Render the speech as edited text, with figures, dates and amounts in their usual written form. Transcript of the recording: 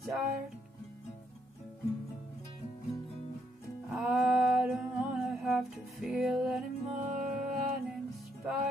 Tired. I don't wanna have to feel anymore uninspired.